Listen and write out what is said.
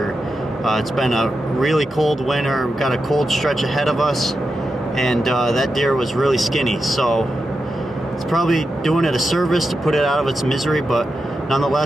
It's been a really cold winter. We've got a cold stretch ahead of us, and that deer was really skinny. So it's probably doing it a service to put it out of its misery, but nonetheless,